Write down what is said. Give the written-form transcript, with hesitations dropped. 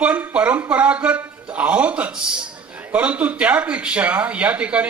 आपण परंपरागत आहोतच, परंतु त्यापेक्षा या ठिकाणी.